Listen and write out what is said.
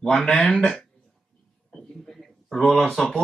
One end roller support.